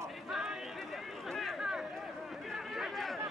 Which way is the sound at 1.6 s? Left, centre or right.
Centre.